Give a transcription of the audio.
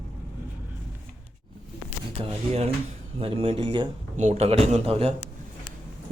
കാലിയാണ്, എന്നാലും വേണ്ടിയില്ല, മൂട്ടക്കടയൊന്നും ഉണ്ടാവില്ല.